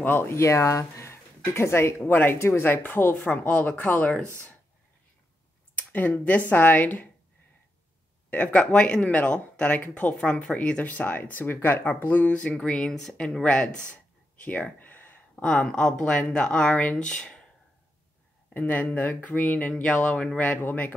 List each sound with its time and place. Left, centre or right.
0.0 s speech: left
0.4 s speech: left
2.0 s speech: left
3.3 s speech: left
5.8 s speech: left
8.3 s speech: left
10.1 s speech: centre
13.4 s speech: centre
14.4 s a sound: left
15.4 s speech: centre
18.5 s speech: left
19.7 s speech: centre